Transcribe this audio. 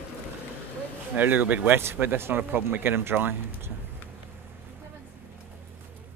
They're a little bit wet, but that's not a problem. We get them dry. So.